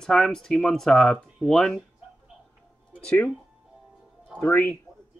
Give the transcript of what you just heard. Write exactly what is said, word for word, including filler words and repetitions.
Times, team on top. One, two, three,